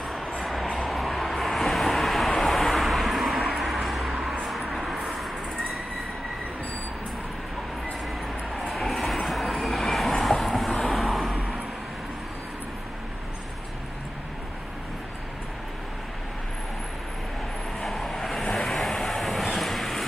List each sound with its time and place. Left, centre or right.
0.4 s vehicle: centre
8.5 s train: centre
10.8 s vehicle: centre
11.3 s vehicle: right
17.7 s vehicle: centre